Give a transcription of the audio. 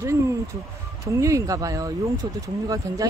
다른 종류인가 봐요. 유홍초도 종류가 굉장히